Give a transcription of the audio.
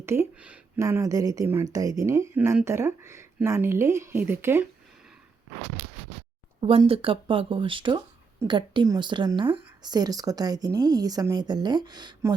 ನಾನು ಅದೇ ರೀತಿ ಮಾಡ್ತಾಯಿದ್ದೀನಿ. ನಂತರ ನಾನಿಲ್ಲಿ ಇದಕ್ಕೆ 1 ಕಪ್ ಆಗುವಷ್ಟು ಗಟ್ಟಿ ಮೊಸರನ್ನು ಸೇರಿಸ್ಕೊತಾ ಇದ್ದೀನಿ. ಈ ಸಮಯದಲ್ಲೇ.